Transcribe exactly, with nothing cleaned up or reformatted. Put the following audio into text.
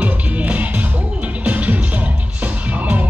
Looking at. Ooh, two thoughts. I'm on.